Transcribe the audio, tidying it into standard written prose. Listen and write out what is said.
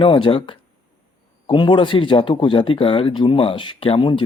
নেওয়া যাক কুম্ভ রাশির জাতক ও জাতিকার জুন মাস কেমন।